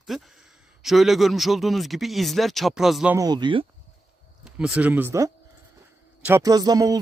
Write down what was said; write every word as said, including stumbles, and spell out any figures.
Şöyle görmüş olduğunuz gibi izler çaprazlama oluyor mısırımızda. Çaprazlama.